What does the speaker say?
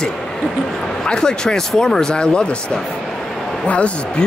I collect Transformers and I love this stuff. Wow, this is beautiful.